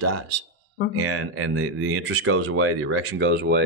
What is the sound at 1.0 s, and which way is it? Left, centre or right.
Speech, right.